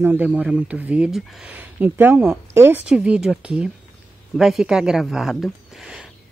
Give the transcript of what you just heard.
Não demora muito vídeo. Então, ó, este vídeo aqui vai ficar gravado.